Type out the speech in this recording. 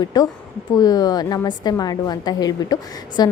ನಮಸ್ತೆ ಮಾಡು ಅಂತ ಹೇಳಿಬಿಟ್ಟು. ಸೊ.